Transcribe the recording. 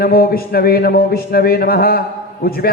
नमो विष्णवे नमो विष्णवे नमः. उजव्या.